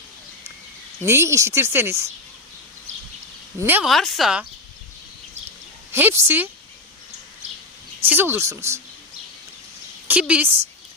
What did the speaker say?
Neyi işitirseniz, ne varsa hepsi siz olursunuz. Ki biz